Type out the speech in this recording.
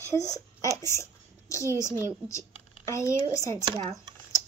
Excuse me, are you a Scentsy gal?